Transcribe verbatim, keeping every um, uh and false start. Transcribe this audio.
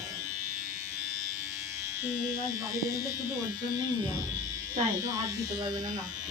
চিংড়ি মাছ বাড়িতে এনেলে শুধু ওর জন্যই নিয়ে আসে। তাই? কেউ হাত দিতে পারবে না, না।